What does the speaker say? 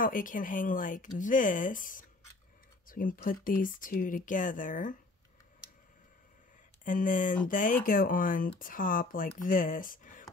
It can hang like this. So we can put these two together. And then they go on top like this.